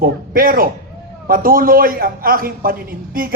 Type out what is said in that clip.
Pero patuloy ang aking paninindigan.